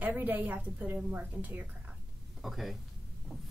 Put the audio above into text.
Every day you have to put in work into your craft. Okay.